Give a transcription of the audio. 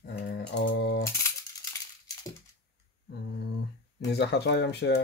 Nie zahaczają się